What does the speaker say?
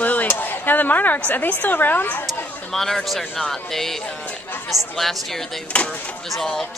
Absolutely. Now the Monarchs, are they still around? The Monarchs are not. They this last year they were dissolved.